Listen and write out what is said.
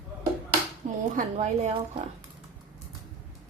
หมูหั่นไว้แล้วค่ะ